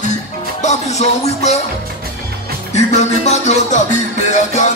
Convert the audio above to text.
Bá mi sọ wípé ìgbé mi má jò tàbí ìgbé ajá.